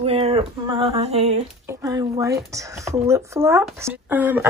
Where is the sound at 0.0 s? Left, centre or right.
Centre.